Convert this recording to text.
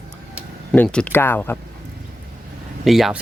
1.9 ครับ นี่ยาว